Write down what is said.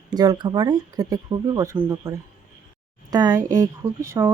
জলখাবারে খেতে খুবই পছন্দ করে। তাই এই খুবই সহজ।